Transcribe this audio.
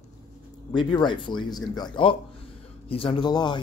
Maybe rightfully, is going to be like, oh, he's under the law.